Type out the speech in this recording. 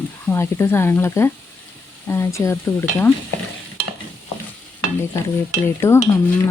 ബാക്കിയത്തെ സാധനങ്ങളൊക്കെ ചേർത്ത് കൊടുക്കാം. അതിന്റെ കറിവേപ്പില ഇട്ടു.